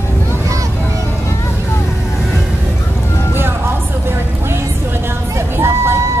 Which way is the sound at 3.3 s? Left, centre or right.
Right.